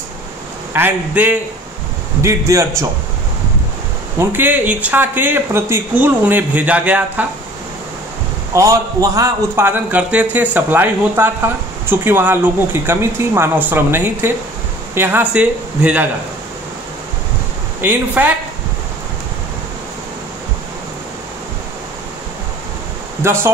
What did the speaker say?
and they did their job. उनके इच्छा के प्रतिकूल उन्हें भेजा गया था और वहां उत्पादन करते थे, सप्लाई होता था, चूंकि वहां लोगों की कमी थी, मानव श्रम नहीं थे, यहां से भेजा जाता। In fact the